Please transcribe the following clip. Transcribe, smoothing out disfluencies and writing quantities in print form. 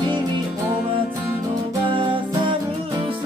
君を待つのは寒す。